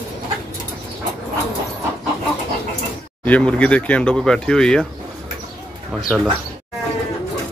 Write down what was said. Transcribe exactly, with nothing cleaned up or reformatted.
ये मुर्गी देखिए अंडों पे बैठी हुई है माशाल्लाह।